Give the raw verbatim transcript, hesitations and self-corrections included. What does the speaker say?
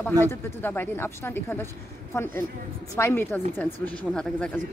Aber haltet bitte dabei den Abstand. Ihr könnt euch von äh, zwei Meter sind es ja inzwischen schon, hat er gesagt. Also.